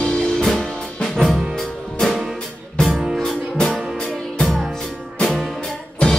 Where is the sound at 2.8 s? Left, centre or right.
Centre.